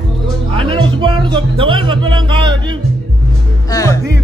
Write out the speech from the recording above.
Ane no zwi vhona ri the way zwa fhela ngayo ndi.